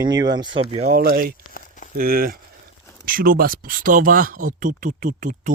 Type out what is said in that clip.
Zmieniłem sobie olej. Śruba spustowa, o tu.